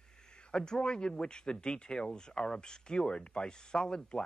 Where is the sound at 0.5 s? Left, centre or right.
Left.